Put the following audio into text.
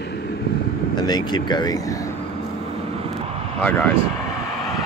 And then keep going. Hi guys.